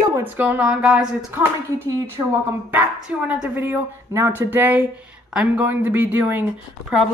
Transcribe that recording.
Yo, what's going on, guys? It's Comic ETH here. Welcome back to another video. Now today, I'm going to be doing probably